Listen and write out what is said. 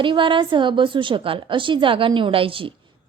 परिवारासह बसू शकाल अशी जागा निवडायची.